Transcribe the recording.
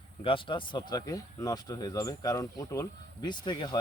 গাছটা ছত্রাকে নষ্ট হয়ে যাবে, কারণ পটল বীজ থেকে হয়।